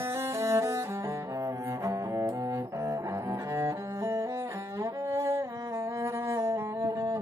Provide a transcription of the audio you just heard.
(no speech)